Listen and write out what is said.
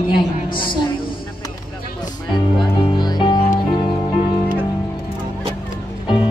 Nhành xuân.